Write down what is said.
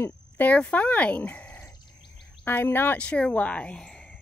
They're fine. I'm not sure why.